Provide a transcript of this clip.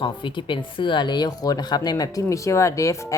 ของฟรีที่เป็นเสื้อ Layer Code นะครับใน map ที่มีชื่อว่า Dave.